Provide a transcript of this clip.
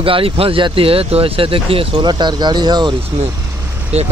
गाड़ी फंस जाती है तो ऐसे देखिए 16 टायर गाड़ी है और इसमें।